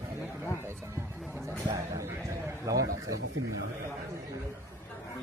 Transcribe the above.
เราก็ขึ้นมือ